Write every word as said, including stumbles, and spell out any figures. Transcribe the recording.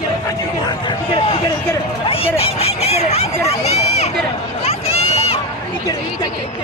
いけるいけるいけるいけるいけるいけるいける。